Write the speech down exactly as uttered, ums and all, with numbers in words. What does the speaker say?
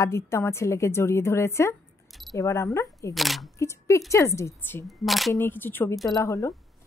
আদিত্য আমার ছেলেকে জড়িয়ে ধরেছে। এবার আমরা এগোলাম, কিছু পিকচার্স দিচ্ছি, মাকে নিয়ে কিছু ছবি তোলা হলো।